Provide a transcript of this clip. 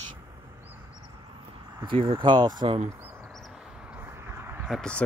If you recall from episode